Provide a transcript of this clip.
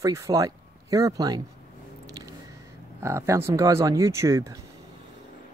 Freeflight aeroplane. Found some guys on YouTube.